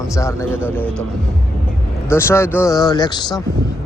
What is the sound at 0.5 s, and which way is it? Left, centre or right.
Speech, centre.